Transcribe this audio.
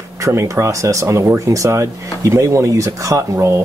trimming process on the working side, you may want to use a cotton roll.